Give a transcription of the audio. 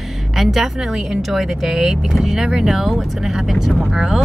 And definitely enjoy the day because you never know what's gonna happen tomorrow.